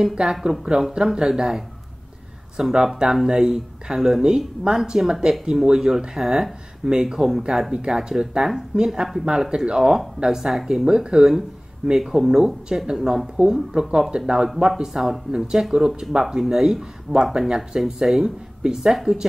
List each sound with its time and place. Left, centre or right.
0.2 s speech: centre
4.4 s speech: centre
10.9 s speech: centre
14.9 s speech: centre
15.3 s speech: centre